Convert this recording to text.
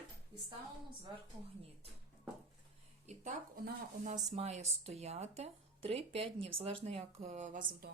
І ставимо зверху гніт. І так вона у нас має стояти 3-5 днів, залежно як у вас вдома.